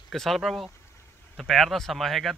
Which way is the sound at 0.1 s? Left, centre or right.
Centre.